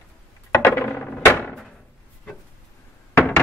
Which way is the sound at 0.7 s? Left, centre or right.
Left.